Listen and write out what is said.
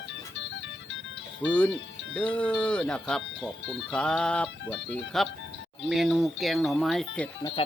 ฟื้นเด้อนะครับ ขอบคุณครับสวัสดีครับ เมนูแกงหน่อไม้เสร็จนะครับ